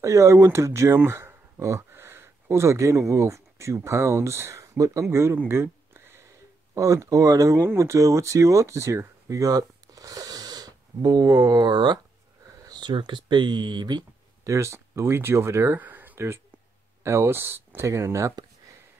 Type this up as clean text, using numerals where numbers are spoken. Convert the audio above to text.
Yeah, I went to the gym. I suppose I gained a little few pounds, but I'm good, I'm good. Alright, everyone, let's see what else is here. We got Ballora, Circus Baby. There's Luigi over there. There's Alice taking a nap.